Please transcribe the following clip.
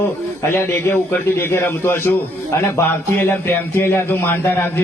અલ્યા ડેગે ઉકળતી ડેગે રમતો છું અને ભાવથી એટલે પ્રેમથી એટલે તું માનતા રાખજે.